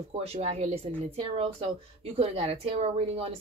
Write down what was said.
Of course, you're out here listening to tarot, so you could have got a tarot reading on this.